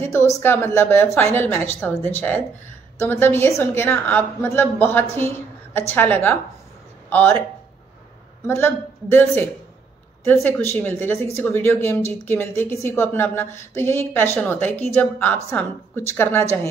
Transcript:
तो उसका मतलब फाइनल मैच था उस दिन शायद। तो मतलब ये सुन के ना आप मतलब बहुत ही अच्छा लगा और मतलब दिल से खुशी मिलती है। जैसे किसी को वीडियो गेम जीत के मिलती है, किसी को अपना अपना, तो यही एक पैशन होता है कि जब आप कुछ करना चाहें।